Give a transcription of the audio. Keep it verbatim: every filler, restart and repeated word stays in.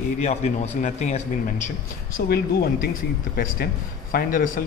Area of the nozzle, nothing has been mentioned. So we'll do one thing. See the question, find the result.